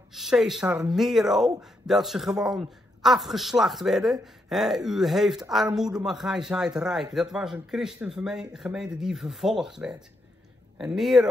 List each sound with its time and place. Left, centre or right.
0.1 s a man's voice: centre